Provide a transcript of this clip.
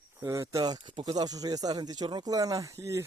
Так, показав, що вже є саджанці чорноклена і.